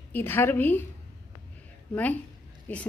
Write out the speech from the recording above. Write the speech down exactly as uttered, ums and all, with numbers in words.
इधर भी मैं इस।